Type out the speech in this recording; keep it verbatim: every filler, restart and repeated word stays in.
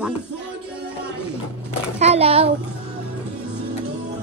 Hello.